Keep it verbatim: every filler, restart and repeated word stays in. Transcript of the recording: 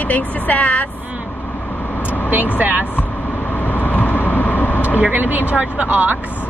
Thanks to Sass. Mm. Thanks, Sass. You're gonna be in charge of the aux.